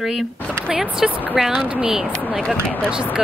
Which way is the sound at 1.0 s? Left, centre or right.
Centre.